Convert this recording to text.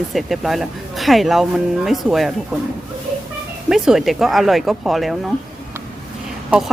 เสร็จเรียบร้อยแล้ว ไข่เรามันไม่สวยอ่ะทุกคน ไม่สวยแต่ก็อร่อยก็พอแล้วเนาะ เอา